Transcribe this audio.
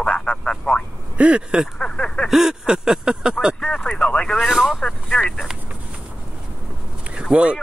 That. That's fine. But seriously though, like, I mean, in all sense of seriousness. Well,